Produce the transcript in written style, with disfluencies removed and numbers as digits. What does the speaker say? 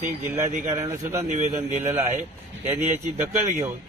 जिल्हाधिकाऱ्यांना सुद्धा निवेदन दिलेलं आहे. त्यांनी याची दखल घेऊन.